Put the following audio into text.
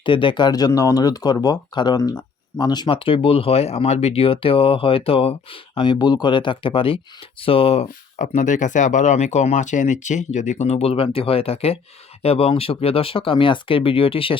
দেখার জন্য অনুরোধ করব, কারণ মানুষ মাত্রই ভুল হয়। আমার ভিডিওতেও হয়তো আমি ভুল করে থাকতে পারি। সো আপনাদের কাছে আবারও আমি ক্ষমা চেয়ে নিচ্ছি যদি কোনো ভুলভ্রান্তি হয়ে থাকে। এবং সুপ্রিয় দর্শক, আমি আজকের ভিডিওটি শেষ।